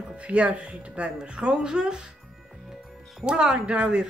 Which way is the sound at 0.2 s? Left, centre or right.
Right.